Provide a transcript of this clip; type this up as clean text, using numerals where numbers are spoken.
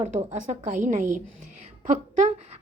करतो असं काही नाही आहे. फक्त.